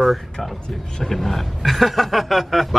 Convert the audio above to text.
Got you. Second that.